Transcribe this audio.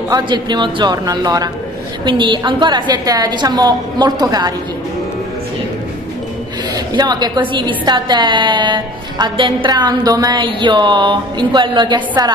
Oggi è il primo giorno allora, quindi ancora siete, diciamo, molto carichi. Sì. Diciamo che così vi state addentrando meglio in quello che sarà.